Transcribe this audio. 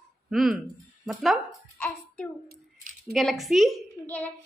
मतलब? S2। Galaxy. Galaxy.